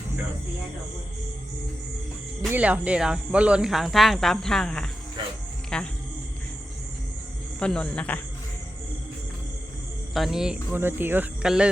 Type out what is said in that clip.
ครับ เสียดอกเว้ย ดีแล้วเดี๋ยวเราบอลนขางทางตามทางค่ะ ครับ ค่ะถนนนะคะ ตอนนี้วงดนตรีก็เริ่ม